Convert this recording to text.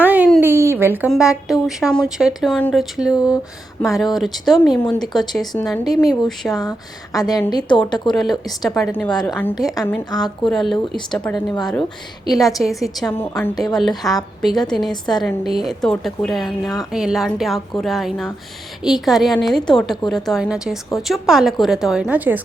Hi అండి, welcome back to Usha ముచ్చట్లు and రుచులు. మరో రుచితో మీ ముందుకు వచ్చేసిందండి మీ ఉషా. అదే అండి, తోటకూరలు ఇష్టపడని వారు, అంటే ఆకుకూరలు ఇష్టపడని వారు ఇలా చేసి ఇచ్చాము అంటే వాళ్ళు హ్యాపీగా తినేస్తారండి. తోటకూర అయినా ఎలాంటి ఆకుకూర అయినా ఈ కర్రీ అనేది తోటకూరతో అయినా చేసుకోవచ్చు, పాలకూరతో అయినా చేసుకోవచ్చు.